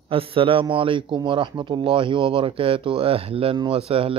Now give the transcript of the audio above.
السلام عليكم ورحمة الله وبركاته. أهلا وسهلا.